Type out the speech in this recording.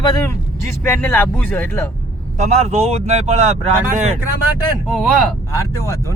બધું jeans pant ને લાવવું છે એટલે. તમારે જોવું જ નહીં પડે, બ્રાન્ડેડ. તમારા છોકરા માટે ને? ઓહો. હાર તે વાંધો.